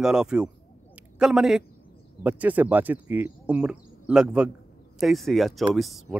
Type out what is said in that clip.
All of you. कल मैंने एक बच्चे से बातचीत की, उम्र लगभग 23 से या 24 वर्ष।